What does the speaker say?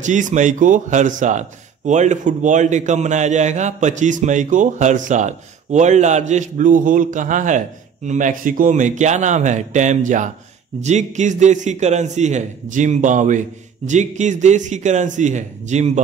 25 मई को हर साल। World football day कब मनाया जाएगा? 25 मई को हर साल। World largest blue hole कहाँ है? मैक्सिको में। क्या नाम है? टेमजा। जिग किस देश की करेंसी है? जिम्बाब्वे। जिग किस देश की करेंसी है?